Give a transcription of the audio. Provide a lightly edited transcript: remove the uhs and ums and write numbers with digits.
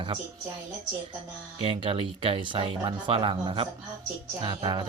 ครับ จิตใจและเจตนา แกงกะหรี่ไก่ใส่มันฝรั่งนะครับ สภาพจิตใจ หน้าตาก็จะ